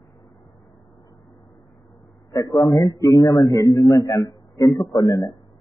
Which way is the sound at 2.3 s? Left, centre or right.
Left.